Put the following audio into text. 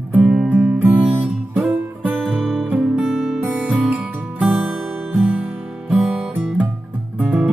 (no speech)